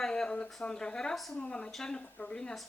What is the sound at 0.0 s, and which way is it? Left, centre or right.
Speech, centre.